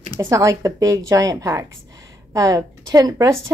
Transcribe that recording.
It's not like the big giant packs. Breast.